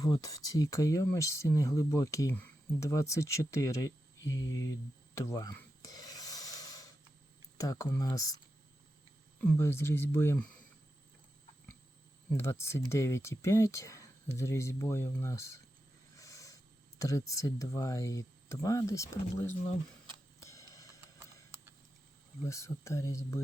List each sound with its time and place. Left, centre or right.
0.0 s speech: centre
4.3 s speech: left
4.6 s a sound: centre
7.6 s speech: centre
9.4 s speech: centre
12.3 s speech: centre
16.1 s a sound: centre
17.0 s speech: centre
20.4 s a sound: centre
22.4 s speech: centre